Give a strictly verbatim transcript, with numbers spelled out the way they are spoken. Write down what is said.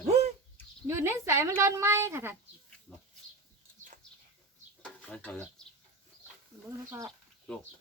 อยู่ในสายมันร้อนไหมค่ะท่าน ไปเถอะ เบิ่งนะคะ โลก